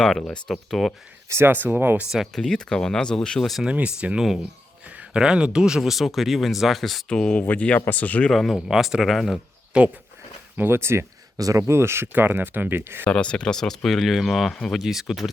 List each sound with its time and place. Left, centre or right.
0.0 s speech: centre
1.3 s speech: right
2.0 s speech: centre
3.6 s speech: centre
7.1 s speech: centre
8.3 s speech: centre
10.6 s speech: right
11.3 s speech: right
11.6 s speech: right
13.1 s speech: centre